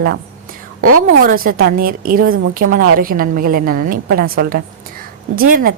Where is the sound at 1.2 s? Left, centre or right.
Right.